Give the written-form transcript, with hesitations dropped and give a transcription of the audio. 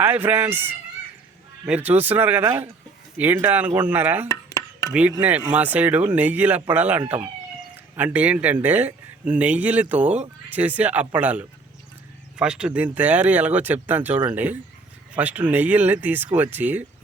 Hi friends, మీరు చూస్తున్నారు కదా, ఏంటా అనుకుంటున్నారా? వీటినే మా సైడు నెయ్యిల అప్పడాలు అంటాం. అంటే ఏంటంటే నెయ్యిలతో చేసే అప్పడాలు. ఫస్ట్ దీని తయారీ ఎలాగో చెప్తాను చూడండి. ఫస్ట్ నెయ్యిల్ని తీసుకువచ్చి